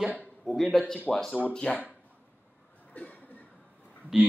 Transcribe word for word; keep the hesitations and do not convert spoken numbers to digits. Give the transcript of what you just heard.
Ogenda kikwasa otya?